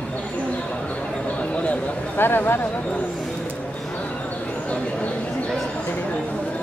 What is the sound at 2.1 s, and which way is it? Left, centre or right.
Speech, left.